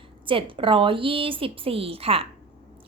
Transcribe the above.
724 ค่ะ